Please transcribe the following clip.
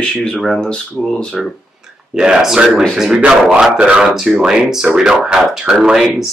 Issues around those schools or? Yeah, certainly, because we've got a lot that are on two lanes, so we don't have turn lanes.